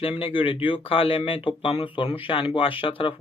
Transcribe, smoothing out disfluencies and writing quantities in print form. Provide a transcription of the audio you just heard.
İşlemine göre diyor KLM toplamını sormuş. Yani bu aşağı tarafı.